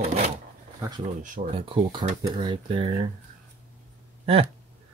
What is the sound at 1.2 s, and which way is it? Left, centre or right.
Speech, right.